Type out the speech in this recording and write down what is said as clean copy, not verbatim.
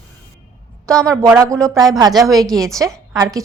তো আমার বড়াগুলো প্রায় ভাজা হয়ে গিয়েছে, আর কিছু।